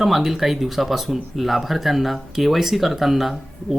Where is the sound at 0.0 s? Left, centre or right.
Centre.